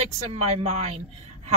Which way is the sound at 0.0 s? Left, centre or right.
Right.